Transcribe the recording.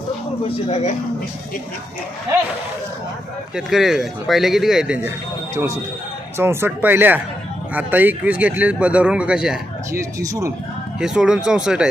शेतकरी पहिले किती काय त्यांच्या? 64. 64 पहिल्या. आता 21 घेतले धरून का कशा? ही सोडून. हे सोडून 64 आहे.